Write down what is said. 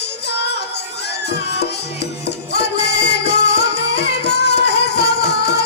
और नैनों में।